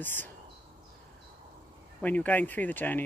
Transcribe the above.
When you're going through the journey.